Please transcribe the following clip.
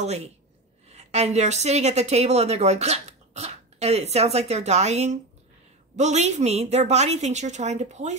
And they're sitting at the table and they're going, and it sounds like they're dying. Believe me, their body thinks you're trying to poison.